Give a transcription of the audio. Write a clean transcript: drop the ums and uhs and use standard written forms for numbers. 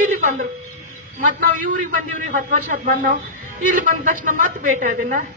ಇಲ್ಲಿ ಬಂದ್ರು. ಮತ್ ನಾವ್ ಇವ್ರಿಗೆ ಬಂದಿವ್ರಿ, 10 ವರ್ಷ ಆತ್ ಬಂದ್ ನಾವು. ಇಲ್ಲಿ ಬಂದ ತಕ್ಷಣ ಮತ್ ಭೇಟಿ ಆದಿನ.